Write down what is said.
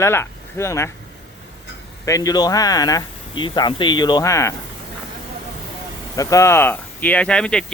แล้วล่ะ เครื่องนะ เป็นยูโร5นะ E 3 C ยูโร5แล้วก็เกียร์ใช้เป็น7